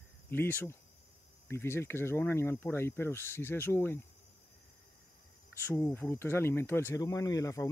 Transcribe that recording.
Liso, difícil que se suba un animal por ahí, pero sí se suben. Su fruto es alimento del ser humano y de la fauna.